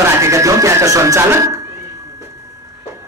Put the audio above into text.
राखेका थियौँ, त्यहाँका सञ्चालक।